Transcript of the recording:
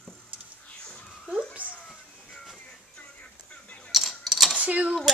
Oops. Two.